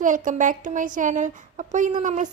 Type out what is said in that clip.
Welcome back to my channel. അപ്പോൾ ഇന്ന് നമ്മൾ